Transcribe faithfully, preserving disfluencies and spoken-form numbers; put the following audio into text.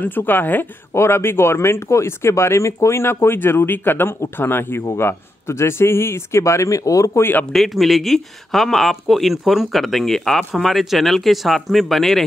चुका है और अभी गवर्नमेंट को इसके बारे में कोई ना कोई ज़रूरी कदम उठाना ही होगा। तो जैसे ही इसके बारे में और कोई अपडेट मिलेगी हम आपको इन्फॉर्म कर देंगे। आप हमारे चैनल के साथ में बने रहें।